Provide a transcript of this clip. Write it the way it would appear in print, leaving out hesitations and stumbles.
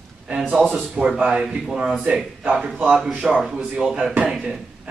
And it's also supported by people in our own state. Dr. Claude Bouchard, who was the old head of Pennington,